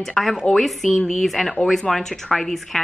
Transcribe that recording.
I have always seen these and always wanted to try these candies.